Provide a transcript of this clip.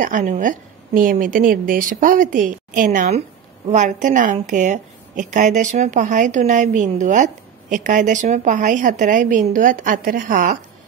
අනුව නියමිත නිර්දේශ පවතී. එනම් වර්තනාංකය 1.530ත් 1.540ත් අතර හා.